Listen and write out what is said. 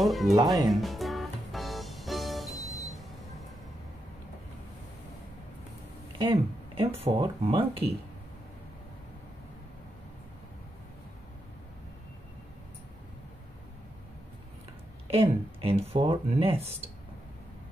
Lion. M, M for monkey. N, N for nest.